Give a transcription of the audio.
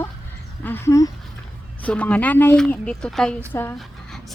So mga nanay, dito tayo sa